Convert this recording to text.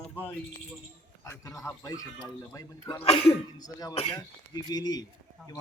बाई. आणि खरं हा बाई शब्द आलेला. बाई म्हणजे कोणाला? की निसर्गामधल्या जी वेली किंवा.